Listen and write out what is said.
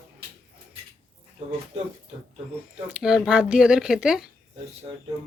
এবার ভাত দিয়ে ওদের খেতে।